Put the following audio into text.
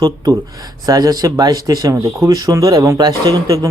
70, size আছে 22-23-এর মধ্যে। খুবই সুন্দর এবং প্রাইসটা কিন্তু একদম।